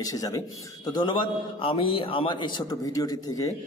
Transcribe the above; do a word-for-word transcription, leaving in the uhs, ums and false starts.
এসে যাবে। তো ধন্যবাদ। আমি আমার এই ছোট্ট ভিডিওটি থেকে।